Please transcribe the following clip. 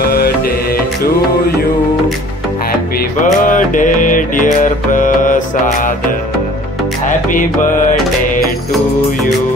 Birthday to you. Happy birthday, dear Prasad. Happy birthday to you.